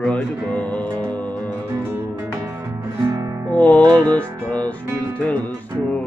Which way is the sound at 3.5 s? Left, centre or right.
Centre.